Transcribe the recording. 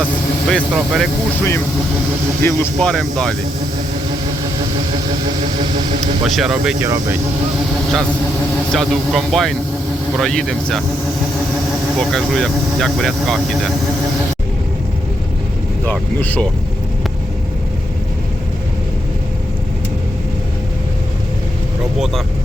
Бистро перекушуємо і лушпаримо далі. Бо ще робить і робить. Зараз сяду в комбайн, проїдемося, покажу, як в рядках іде. Так, ну що. Робота.